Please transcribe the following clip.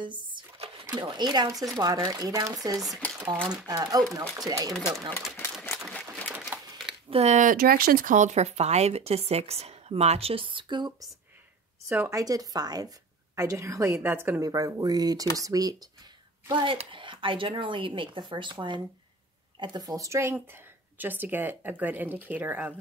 No, 8 ounces water, 8 ounces oat milk today. It was oat milk. The directions called for 5 to 6 matcha scoops. So I did 5. I generally, that's going to be probably way too sweet, but I generally make the first one at the full strength just to get a good indicator of